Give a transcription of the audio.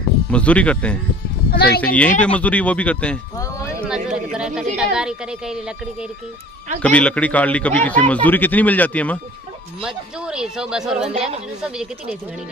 मजदूरी करते हैं। सही से यहीं पे मजदूरी वो भी करते हैं? मजदूरी तो करे, कभी तगारी करे, कहीं लकड़ी करी की, कभी लकड़ी काट ली, कभी किसी। मजदूरी कितनी मिल जाती है माँ? मजदूरी 100-200 रुपये मिले, 300 भी कितनी देती घणी।